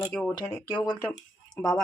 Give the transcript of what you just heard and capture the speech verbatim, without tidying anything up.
কেউ ওঠেনি, কেউ বলতে বাবা।